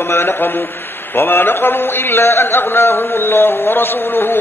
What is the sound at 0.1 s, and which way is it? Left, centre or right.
A man's voice, left.